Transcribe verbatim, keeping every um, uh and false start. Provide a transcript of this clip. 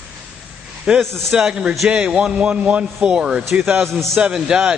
This is stock number J one one one four, two thousand seven Dodge.